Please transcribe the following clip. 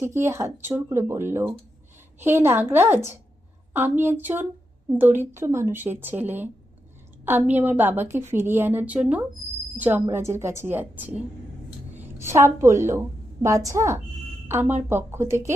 গিয়ে হাত জোড় করে বলল, হে নাগরাজ, আমি একজন দরিদ্র মানুষের ছেলে। আমি আমার বাবাকে ফিরিয়ে আনার জন্য যমরাজের কাছে যাচ্ছি। সাপ বলল, বাছা, আমার পক্ষ থেকে।